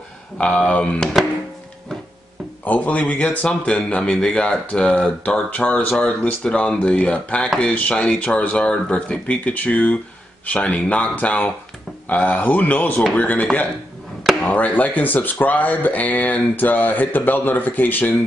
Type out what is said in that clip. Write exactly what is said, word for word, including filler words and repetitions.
Um, hopefully we get something. I mean, they got uh, Dark Charizard listed on the uh, package, Shiny Charizard, Birthday Pikachu, Shining Noctowl. Uh, who knows what we're gonna get? All right, like and subscribe, and uh, hit the bell notification.